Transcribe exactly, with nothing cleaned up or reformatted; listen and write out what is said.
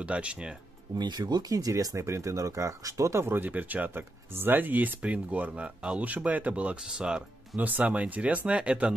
Удачнее. У минифигурки интересные принты на руках, что-то вроде перчаток. Сзади есть принт Горна, а лучше бы это был аксессуар. Но самое интересное — это